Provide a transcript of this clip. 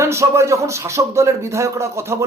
বিধানসভায় যখন শাসক দলের বিধায়করা কথা বলে।